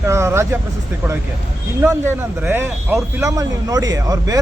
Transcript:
ರಾಜ್ಯ ಪ್ರಶಸ್ತಿ ಕೊಡೋಕ್ಕೆ. ಇನ್ನೊಂದೇನೆಂದರೆ, ಅವ್ರ ಫಿಲಮಲ್ಲಿ ನೀವು ನೋಡಿ, ಅವ್ರು ಬೇರೆ.